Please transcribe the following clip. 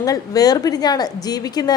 ഞങ്ങൾ വേർപിരിഞ്ഞാണ് ജീവിക്കുന്നത്.